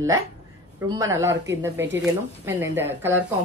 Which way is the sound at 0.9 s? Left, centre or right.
Centre.